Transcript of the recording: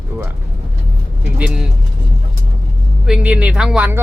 ดูอะ วิ่งดิน วิ่งดินนี่ทั้งวันก็